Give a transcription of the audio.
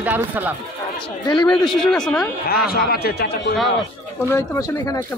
দারুসালাম। আচ্ছা, ডেলিভারিতে সুযোগ আছে না? হ্যাঁ, সব আছে চাচা। বন্ধুরা দেখতে পাচ্ছেন এখানে একটা।